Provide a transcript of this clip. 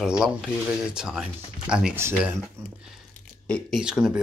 For a long period of time, and it's going to be